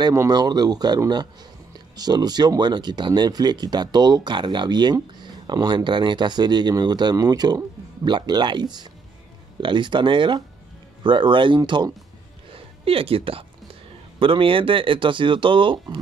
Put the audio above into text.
Mejor de buscar una solución. Bueno, aquí está Netflix, aquí está todo, carga bien. Vamos a entrar en esta serie que me gusta mucho, Black Lights, la lista negra, Reddington. Y aquí está. Bueno, mi gente, esto ha sido todo.